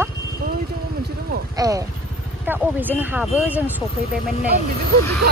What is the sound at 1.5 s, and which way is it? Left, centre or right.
Speech, centre.